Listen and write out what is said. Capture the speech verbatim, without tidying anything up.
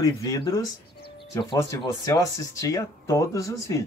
Vidros, se eu fosse você, eu assistia todos os vídeos.